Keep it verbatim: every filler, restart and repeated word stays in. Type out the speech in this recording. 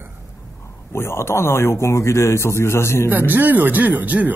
お、やだな、横向きで卒業写真。だからじゅうびょう、じゅうびょう、じゅうびょう。